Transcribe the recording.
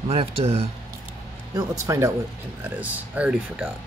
I might have to, no, let's find out what pin that is. I already forgot.